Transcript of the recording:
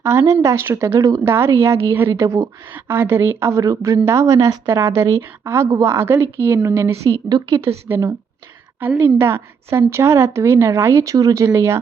ಆನಂದಾಶ್ರುಗಳು ಧಾರೆಯಾಗಿ ಹರಿದವು. ಆದರೆ ಅವರು ಬೃಂದಾವನಸ್ಥರಾದರೆ ಆಗುವ ಅಗಲಿಕೆಯನ್ನು ನೆನೆಸಿ ದುಃಖಿಸಿದನು. ಅಲ್ಲಿಂದ ಸಂಚಾರತ್ವೇನ ರಾಯಚೂರು ಜಿಲ್ಲೆಯ.